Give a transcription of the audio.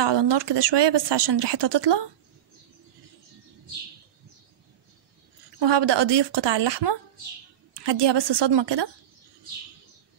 على النار كده شوية بس عشان ريحتها تطلع. وهبدأ أضيف قطع اللحمة، هديها بس صدمة كده.